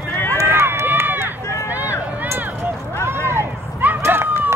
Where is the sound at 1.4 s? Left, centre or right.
Left.